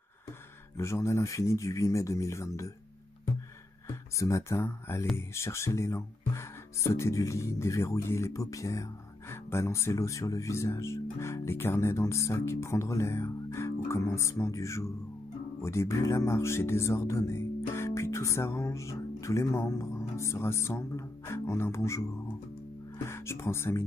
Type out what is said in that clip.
Le journal infini du 8 mai 2022. Ce matin, aller chercher l'élan, sauter du lit, déverrouiller les paupières, balancer l'eau sur le visage, les carnets dans le sac et prendre l'air au commencement du jour. Au début, la marche est désordonnée, puis tout s'arrange, tous les membres se rassemblent en un bonjour. Je prends 5 minutes.